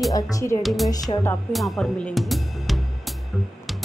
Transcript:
अच्छी readymade shirt आपको यहाँ पर मिलेंगी।